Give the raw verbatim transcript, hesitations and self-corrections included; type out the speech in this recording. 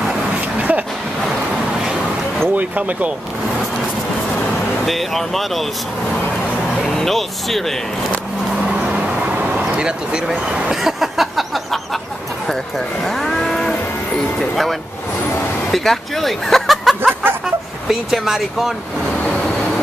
Muy cómico. De hermanos no sirve. Mira tu sirve. Ah, pinche, está bueno. ¿Pica? Chili. Pinche maricón.